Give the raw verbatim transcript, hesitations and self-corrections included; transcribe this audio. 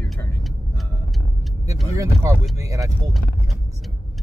You're turning. Uh, Yeah, but you're in the car with me, and I told you you're turning, so.